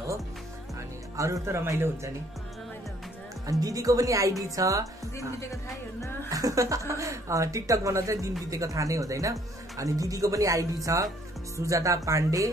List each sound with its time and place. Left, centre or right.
1.1 s speech: right
3.4 s speech: right